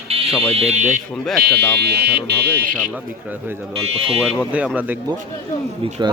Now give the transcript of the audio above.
সবাই দেখবে, শুনবে, একটা দাম নির্ধারণ হবে, ইনশাআল্লাহ বিক্রয় হয়ে যাবে অল্প সময়ের মধ্যে। আমরা দেখব বিক্রয়।